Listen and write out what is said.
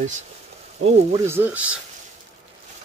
Oh, what is this?